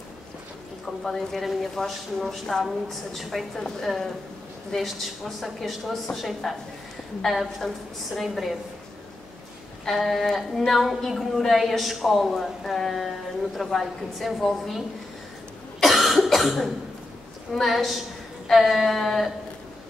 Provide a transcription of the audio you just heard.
E como podem ver, a minha voz não está muito satisfeita deste esforço a que eu estou a sujeitar. Portanto, serei breve. Não ignorei a escola no trabalho que desenvolvi, mas